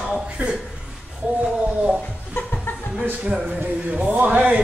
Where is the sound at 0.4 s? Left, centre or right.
Right.